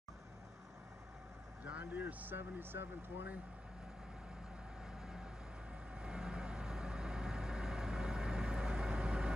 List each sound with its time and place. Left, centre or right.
1.6 s speech: right
5.0 s vehicle: centre